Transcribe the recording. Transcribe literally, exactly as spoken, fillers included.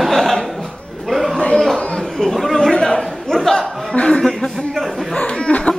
俺の心が折れた折れた。